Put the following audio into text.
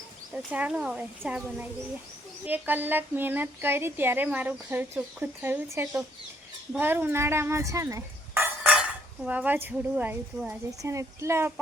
તો ચાલો હવે ચા બનાવી દઈએ. 2 કલાક મહેનત કરી ત્યારે મારું ઘર ચોખ્ખું થયું છે. તો ભર ઉનાળામાં છે ને વાવાઝોડું આવ્યું હતું આજે છે ને, એટલા.